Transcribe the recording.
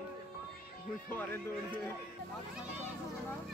পরে দৌড়বে।